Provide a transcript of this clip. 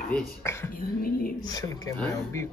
Vê? Deus me livre. Você não quer molhar o bico?